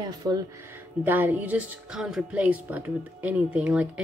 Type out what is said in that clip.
Careful that you just can't replace but with anything, like.